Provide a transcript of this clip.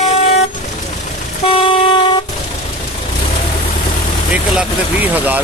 1,20,000۔